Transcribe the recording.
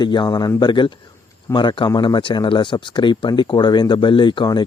செய்யாத நண்பர்கள் மறக்காமல் நம்ம சேனலை சப்ஸ்கிரைப் பண்ணி கூடவே இந்த பெல் ஐக்கானை.